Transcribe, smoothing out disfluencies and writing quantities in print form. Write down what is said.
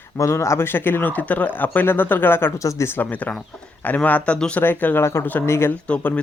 म्हणून अपेक्षा केली नव्हती. तर पहिल्यांदा तर गळा काटूचाच दिसला मित्रांनो. आणि मग आता दुसरा एक गळा काटूचा निघेल, तो पण मी.